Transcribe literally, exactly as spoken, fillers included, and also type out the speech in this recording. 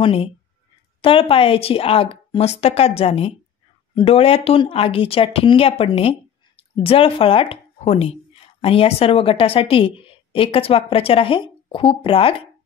होणे, तळपायाची आग मस्तकात जाणे, डोळ्यातून आगीच्या ठिणग्या पडणे, जळफळाट होणे. आणि या सर्व गटासाठी एकच वाक्प्रचार आहे, खूप राग.